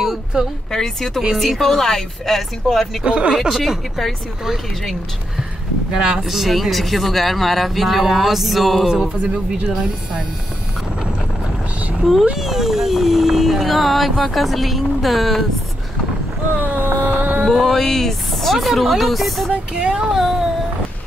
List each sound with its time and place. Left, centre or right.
0.3 s speech: centre
0.7 s speech: centre
1.3 s speech: centre
3.0 s speech: right
3.3 s speech: centre
6.1 s speech: centre
8.8 s speech: centre
12.4 s speech: centre
16.5 s vehicle: right
17.0 s a sound: right
17.5 s speech: centre
19.7 s speech: centre
20.1 s speech: centre